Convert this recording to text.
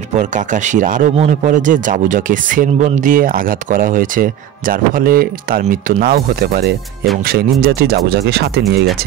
এরপর কাকাশির আরও মনে পড়ে যে জাবুজাকে সেনবন দিয়ে আঘাত করা হয়েছে, যার ফলে তার মৃত্যু নাও হতে পারে এবং সেই নিনজাটি জাবুজাকে সাথে নিয়ে গেছে।